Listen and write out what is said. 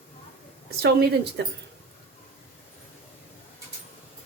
Stove మీద ఉంచుదాం.